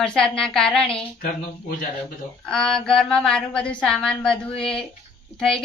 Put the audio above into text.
વરસાદના કારણે ઘરનો ઓજાર બધો. ઘરમાં મારું બધું સામાન બધું એ થઈ.